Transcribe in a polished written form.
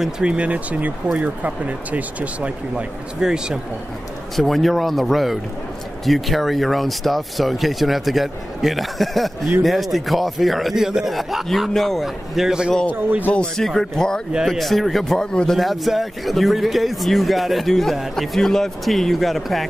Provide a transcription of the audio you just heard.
In 3 minutes, and you pour your cup and it tastes just like you like. It's very simple. So when you're on the road, do you carry your own stuff so in case you don't have to get, you know, nasty coffee or any of that? You know it. You have like a little secret part, secret compartment with a knapsack, the briefcase. You got to do that. If you love tea, you got to pack.